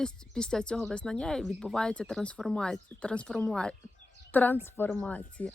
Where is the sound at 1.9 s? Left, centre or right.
Left.